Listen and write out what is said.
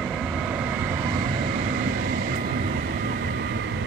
(no speech)